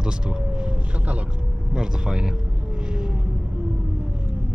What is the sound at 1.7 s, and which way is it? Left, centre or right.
Speech, centre.